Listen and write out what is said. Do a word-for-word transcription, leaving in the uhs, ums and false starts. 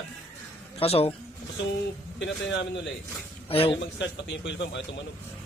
Kaso, Tapos yung pinatay namin uli, Ayaw. Ayaw mag-start, pati yung fuel pump, ayaw tumunog.